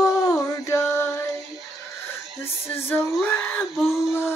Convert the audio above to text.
Or die. This is a rebel.